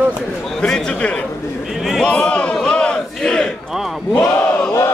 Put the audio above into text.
Три-чотири. Молодці!